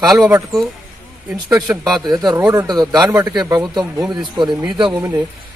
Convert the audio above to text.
కాలువ మటుకు inspection path ఏదైతే రోడ్ ఉంటుందో దాని మటుకే ప్రభుత్వం భూమి తీసుకొని మిగతా భూమిని